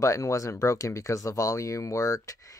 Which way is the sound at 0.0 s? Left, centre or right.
Left.